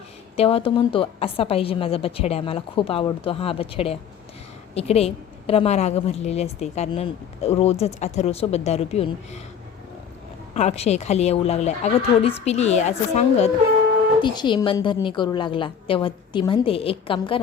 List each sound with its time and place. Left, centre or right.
0.3 s a woman's voice: left
10.5 s a woman's voice: left